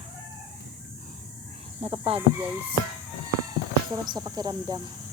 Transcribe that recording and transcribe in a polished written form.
Nakapagod, guys. Sarap sa pakiramdam.